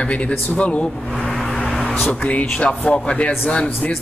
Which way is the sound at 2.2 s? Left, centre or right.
Left.